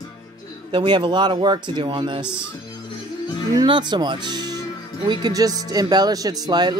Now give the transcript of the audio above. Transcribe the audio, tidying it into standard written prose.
Then we have a lot of work to do on this. Not so much. We could just embellish it slightly.